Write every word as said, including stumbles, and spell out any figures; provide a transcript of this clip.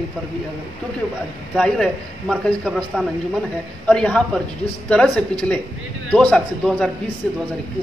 पर भी अगर, क्योंकि जाहिर है मरकज़ी कब्रिस्तान अंजुमन है और यहाँ पर जिस तरह से पिछले दो साल से दो हज़ार बीस से दो हज़ार इक्कीस।